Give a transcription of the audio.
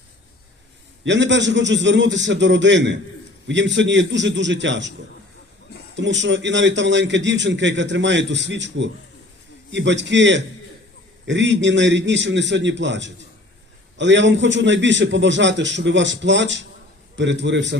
Я найперше хочу звернутися до родини. Їм сьогодні є дуже-дуже тяжко. Тому що і навіть та маленька дівчинка, яка тримає ту свічку, і батьки, рідні, найрідніші, вони сьогодні плачуть. Але я вам хочу найбільше побажати, щоб ваш плач перетворився.